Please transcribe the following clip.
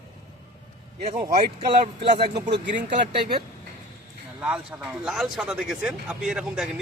এরকম white colour plus একদম পুরো গ্রিন কালার টাইপের, লাল সাদা, লাল সাদা দেখেছেন আপনি, এরকম দেখেন।